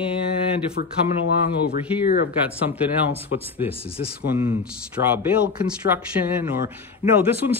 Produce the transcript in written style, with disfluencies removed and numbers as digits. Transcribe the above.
And if we're coming along over here, I've got something else. What's this? Is this one straw bale construction or no, this one's